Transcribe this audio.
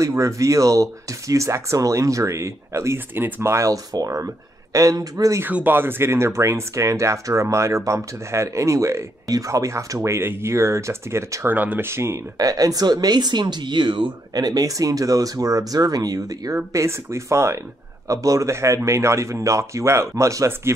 Reveal diffuse axonal injury, at least in its mild form. And really, who bothers getting their brain scanned after a minor bump to the head anyway? You'd probably have to wait a year just to get a turn on the machine. And so it may seem to you, and it may seem to those who are observing you, that you're basically fine. A blow to the head may not even knock you out, much less give